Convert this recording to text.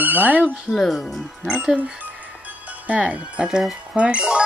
Vileplume, not bad, but of course.